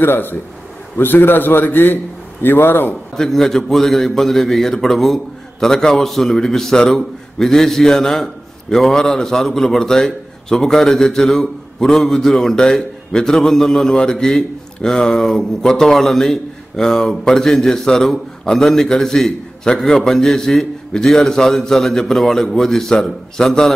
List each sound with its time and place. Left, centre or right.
0.0 s a man's voice: left
3.2 s a man's voice: centre